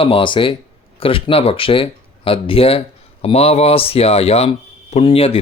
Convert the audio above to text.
மாசே கிருஷ்ணபக்ஷே அத்ய அமாவாஸ்யாயாம் புண்ணியதி.